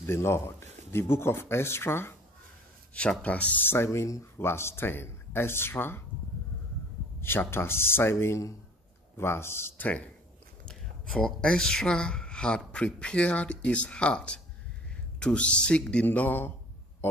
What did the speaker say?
The Lord. The book of Ezra, chapter 7, verse 10. Ezra, chapter 7, verse 10. For Ezra had prepared his heart to seek the Lord.